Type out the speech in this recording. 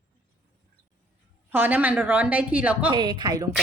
พอน้ำมันร้อนได้ที่เราก็เทไข่ลงไป